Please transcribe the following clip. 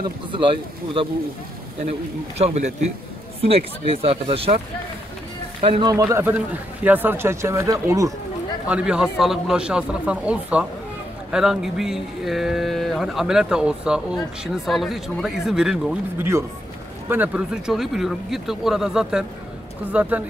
Kızılay burada bu yani uçak bileti Sun Express arkadaşlar. Yani normalde efendim yasal çerçevede olur. Hani bir hastalık, bulaşıcı hastalık falan olsa, herhangi bir hani ameliyat da olsa o kişinin sağlığı için normalde izin verilmiyor. Onu biz biliyoruz. Ben de prosedürü çok iyi biliyorum. Gittik orada zaten kız zaten.